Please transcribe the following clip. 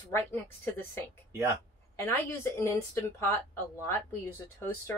Right next to the sink. Yeah. And I use an Instant Pot a lot. We use a toaster.